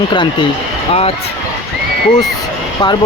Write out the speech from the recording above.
সংক্রান্তি। আজ পৌষ পার্বণ।